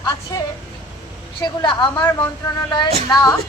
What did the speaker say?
আছে সেগুলো আমার মন্ত্রণালয়ের না।